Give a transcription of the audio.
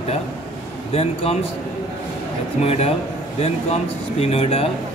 Then comes ethmoidal, then comes sphenoidal.